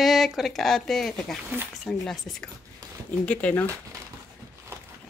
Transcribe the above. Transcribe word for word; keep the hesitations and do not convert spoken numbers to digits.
Correct ka, ate. Teka, sunglasses ko. Inggit eh, no?